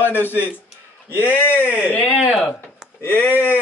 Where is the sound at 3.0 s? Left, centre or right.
Left.